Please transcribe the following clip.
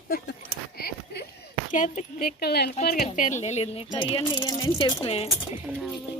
చెప్పి తిక్కలని కూరగాయల పేర్లు తెలియదు నీకు. ఇవన్నీ ఇవన్నీ అని చెప్పే.